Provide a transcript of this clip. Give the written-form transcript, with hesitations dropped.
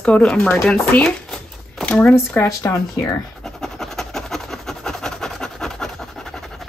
Go to emergency, and we're gonna scratch down here.